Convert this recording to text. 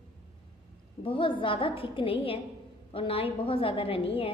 बहुत ज़्यादा थिक नहीं है और ना ही बहुत ज़्यादा रनी है।